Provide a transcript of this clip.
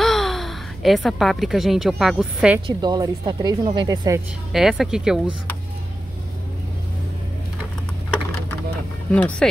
Essa páprica, gente, eu pago 7 dólares, tá 3,97. É essa aqui que eu uso. Não sei.